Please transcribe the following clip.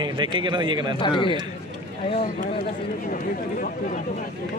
ढेके के ना ये करना।